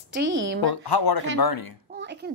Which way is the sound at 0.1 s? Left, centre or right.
Right.